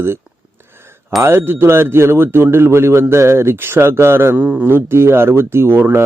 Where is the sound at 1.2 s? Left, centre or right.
Right.